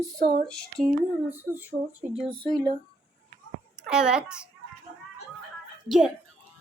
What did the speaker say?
Sarış TV musun short videosuyla. Evet. Gel.